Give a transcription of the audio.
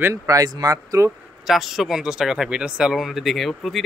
Price মাত্র 450 টাকা থাকবে। এটা স্যালোনটি দেখে নেব। প্রতিটা।